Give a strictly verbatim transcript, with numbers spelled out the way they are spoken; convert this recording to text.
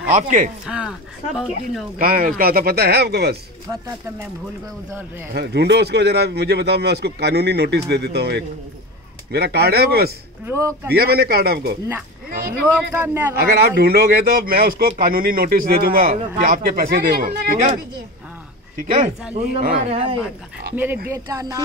आपके? हाँ, बहुत दिन हो गए। कहाँ है उसका आता पता है आपको? बस पता तो मैं भूल गई, उधर रहे। हाँ, ढूंढो उसको जरा, मुझे बताओ, मैं उसको कानूनी नोटिस दे देता हूँ एक। मेरा कार्ड है आपके पास? रोक दिया मैंने कार्ड आपको? ना, रोक मैं। अगर आप ढूंढोगे तो मैं उसको कानूनी नोटिस दे दूंगा कि आपके पैसे दे वो, ठीक है? हाँ। ठीक है। हाँ। मेरे बेटा ना।